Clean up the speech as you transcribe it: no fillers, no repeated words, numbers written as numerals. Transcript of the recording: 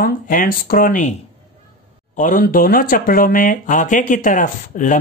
And scrawny. और उन दोनों चप्पलों में आगे की तरफ।